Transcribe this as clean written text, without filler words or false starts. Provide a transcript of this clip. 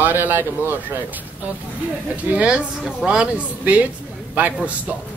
Ride it like a motorcycle. Okay. And she has, your front is speed, back for stop.